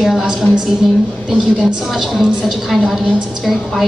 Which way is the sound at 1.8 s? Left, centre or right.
Centre.